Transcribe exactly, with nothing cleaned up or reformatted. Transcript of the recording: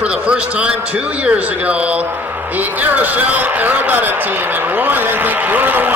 For the first time two years ago, the Aeroshell Aerobatic Team. And Roy, I think you're the one.